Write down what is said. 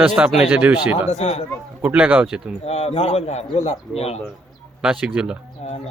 स्थापनेच्या दिवशी कुठल्या गावचे तुम्ही? नाशिक जिल्हा.